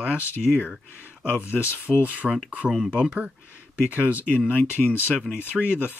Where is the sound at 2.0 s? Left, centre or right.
Right.